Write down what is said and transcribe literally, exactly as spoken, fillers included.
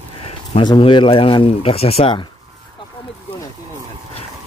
Mas Muhir layangan raksasa.